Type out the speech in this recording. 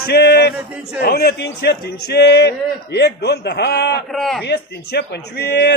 275, 300, 1, 2, 10, 20, 325.